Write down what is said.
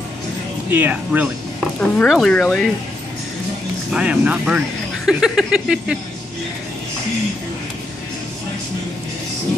Yeah, really. Really, really. I am not burning.